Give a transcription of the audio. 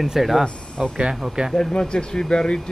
Inside, ah? Yes. Okay. That much we buried.